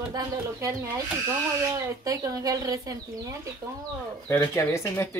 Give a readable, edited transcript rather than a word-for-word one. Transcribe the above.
Acordando de lo que él me ha hecho y cómo yo estoy con el resentimiento y cómo... Pero es que a veces no es que